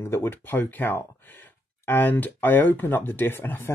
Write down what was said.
that would poke out. And I opened up the diff and I found